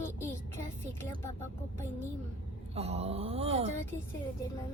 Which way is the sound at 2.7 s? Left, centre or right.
Centre.